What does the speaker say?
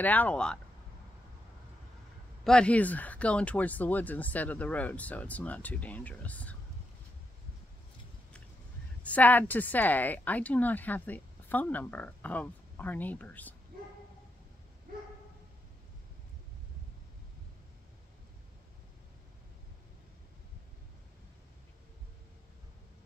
Out a lot. But he's going towards the woods instead of the road, so it's not too dangerous. Sad to say, I do not have the phone number of our neighbors.